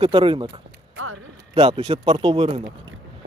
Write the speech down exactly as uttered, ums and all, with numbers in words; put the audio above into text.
Это рынок. А, рынок? Да, то есть это портовый рынок.